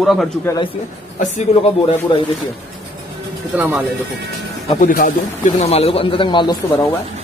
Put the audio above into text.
पूरा भर चुका है गाइस, ये 80 किलो का बोरा है पूरा। ये देखिए कितना माल है, देखो आपको दिखा दूं कितना माल है। देखो अंदर तक माल दोस्तों भरा हुआ है।